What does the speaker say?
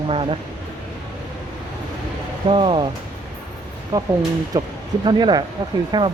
มานะ ก็คงจบคลิปเท่านี้แหละ ก็คือแค่มา